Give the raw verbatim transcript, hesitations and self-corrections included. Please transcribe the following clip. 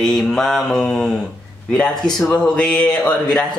मामू विराज की सुबह हो गई है और विराज।